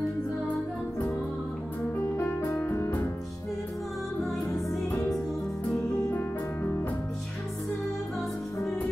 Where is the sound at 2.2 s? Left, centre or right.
Left.